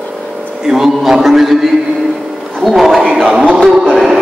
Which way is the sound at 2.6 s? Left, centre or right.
Centre.